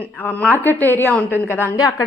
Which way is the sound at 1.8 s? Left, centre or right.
Left.